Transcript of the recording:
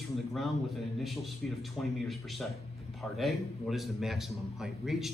From the ground with an initial speed of 20 meters per second. In part A, what is the maximum height reached?